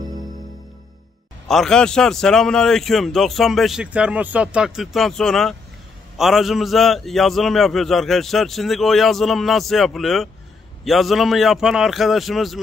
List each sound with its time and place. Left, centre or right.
0.0 s music: centre
1.5 s a man's voice: centre